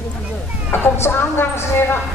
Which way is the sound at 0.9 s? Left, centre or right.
Left.